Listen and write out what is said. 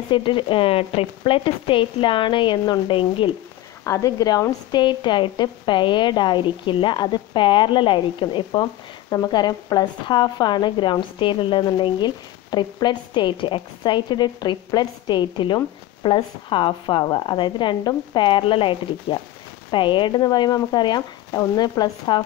Acid triplet സ്റ്റേറ്റിലാണ് എന്നുണ്ടെങ്കിൽ അത് ground state ആയിട്ട് പെയേർഡ് ആയിരിക്കില്ല, അത് പാരലൽ ആയിരിക്കും. ഇപ്പോൾ നമുക്കറിയാം പ്ലസ് ഹാഫ് ആണ് ground സ്റ്റേറ്റിലുള്ളതെന്നുണ്ടെങ്കിൽ triplet state, excited triplet സ്റ്റേറ്റിലും plus half ആവുക, അതായത് രണ്ടും പാരലൽ ആയിട്ടിരിക്കുക. പെയേർഡ് എന്ന് പറയുമ്പോൾ നമുക്കറിയാം ഒന്ന് പ്ലസ് ഹാഫ്.